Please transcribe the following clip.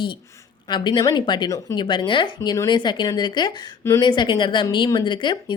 அப்படின்னு நம்ம நிப்பாட்டிடணும். இங்கே பாருங்கள், இங்கே நுனே சாக்கின் வந்திருக்கு, நுனே சாக்கின்ங்கிறது தான் மீம் வந்திருக்கு.